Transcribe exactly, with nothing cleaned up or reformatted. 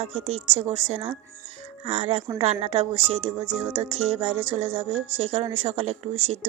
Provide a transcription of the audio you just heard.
খেতে ইচ্ছে করছে না। আর এখন রান্নাটা বসিয়ে দিব, যেহেতু খেয়ে বাইরে চলে যাবে সেই কারণে সকালে একটু সিদ্ধ।